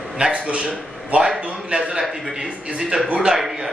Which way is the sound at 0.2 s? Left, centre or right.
Right.